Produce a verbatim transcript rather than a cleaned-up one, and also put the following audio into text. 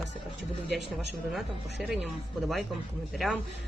Власне кажучи, буду вдячна вашим донатам, поширенням, вподобайкам, коментарям.